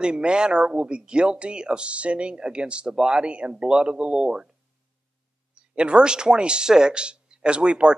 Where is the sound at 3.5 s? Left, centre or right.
Centre.